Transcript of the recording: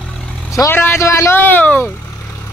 स्वराज वालो।